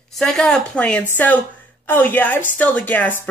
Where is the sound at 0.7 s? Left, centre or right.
Centre.